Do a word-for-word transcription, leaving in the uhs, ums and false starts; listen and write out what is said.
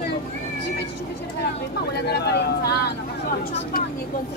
Ci fece, ci fece ma quella della Calenzana, faceva champagne contro.